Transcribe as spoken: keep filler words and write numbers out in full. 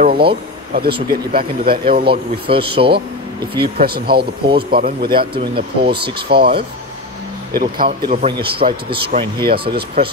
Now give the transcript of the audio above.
Error log. Uh, this will get you back into that error log that we first saw. If you press and hold the pause button without doing the pause six five, it'll come, it'll bring you straight to this screen here. So just press